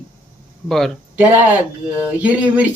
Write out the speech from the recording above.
बर. त्याला हिरवी मिरची.